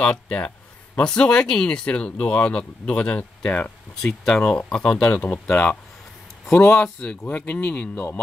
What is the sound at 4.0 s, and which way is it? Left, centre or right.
Speech, centre.